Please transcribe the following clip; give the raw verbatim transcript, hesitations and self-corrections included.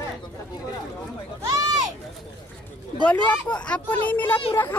गोलू, आपको आपको नहीं मिला पूरा।